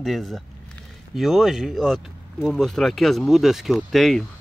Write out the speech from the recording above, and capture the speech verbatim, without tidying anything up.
E hoje, ó, vou mostrar aqui as mudas que eu tenho.